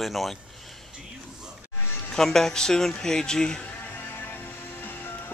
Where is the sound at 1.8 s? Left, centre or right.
Left.